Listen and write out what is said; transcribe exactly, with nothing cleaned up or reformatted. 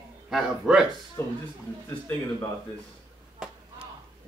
Have rest. So just, just thinking about this.